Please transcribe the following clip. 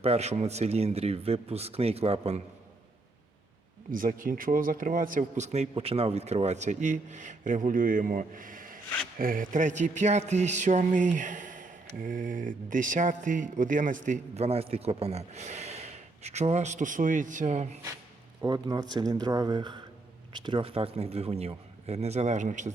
Першому циліндрі випускний клапан закінчував закриватися, впускний починав відкриватися. І регулюємо третій, п'ятий, сьомий, 10-й, 11-й, 12-й клапана. Що стосується одноциліндрових чотирьохтактних двигунів, незалежно чи